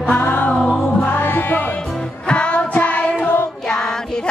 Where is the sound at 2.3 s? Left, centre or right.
Left.